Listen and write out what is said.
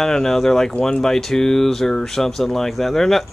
I don't know, they're like 1x2s or something like that. They're not.